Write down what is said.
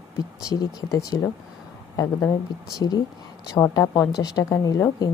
বিচ্ছিরি খেতে ছিল, একদমই বিচ্ছিরি। 6টা 50 টাকা নিল।